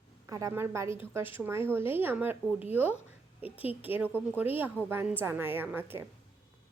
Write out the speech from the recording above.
আর আমার বাড়ি ঢোকার সময় হলেই আমার অডিও ঠিক এরকম করেই আহ্বান জানায় আমাকে।